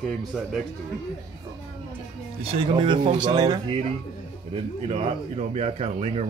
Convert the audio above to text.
Came and sat next to me. You sure you gonna be able to function later? Giddy. And then, you know me, I kind of linger.